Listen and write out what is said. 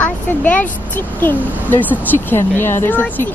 Also, there's chicken. There's a chicken. Yeah, there's a chicken.